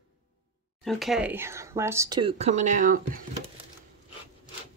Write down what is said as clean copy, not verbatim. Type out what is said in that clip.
Okay, last two coming out.